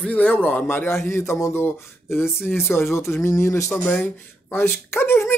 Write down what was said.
Lembro, ó, a Maria Rita mandou exercício, as outras meninas também. Mas cadê os meninos?